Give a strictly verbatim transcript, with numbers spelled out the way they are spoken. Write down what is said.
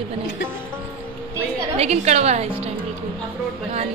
बना, लेकिन कड़वा है इस टाइम बिल्कुल।